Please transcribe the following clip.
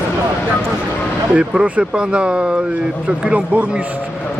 Proszę pana, przed chwilą burmistrz